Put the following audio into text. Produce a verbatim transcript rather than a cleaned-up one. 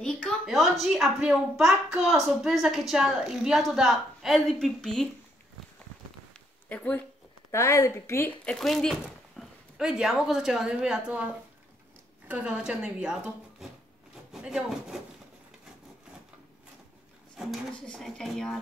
Federico. E oggi apriamo un pacco a sorpresa che ci ha inviato da R P P. E qui da R P P, e quindi vediamo cosa ci hanno inviato. Cosa ci hanno inviato. Vediamo. Se non si sai tagliare.